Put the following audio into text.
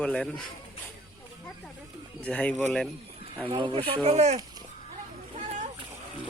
বলেন, যাই বলেন, আমি অবশ্য।